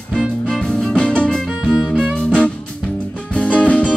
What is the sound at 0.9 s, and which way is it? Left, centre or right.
Music, centre.